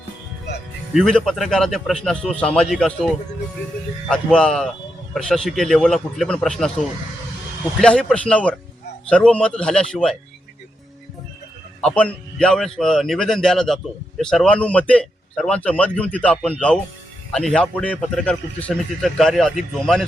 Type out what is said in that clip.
विविध पत्रकाराचे प्रश्न असो, सामाजिक असो अथवा प्रशासकीय लेवलला कुठले पण प्रश्न असो, कुठल्याही प्रश्नावर सर्व मत झाल्याशिवाय आपण ज्यावेळेस निवेदन द्यायला जातो, ते सर्वानुमते सर्वांचं मत घेऊन तिथं आपण जाऊ आणि ह्यापुढे पत्रकार कृती समितीचं कार्य अधिक जोमाने.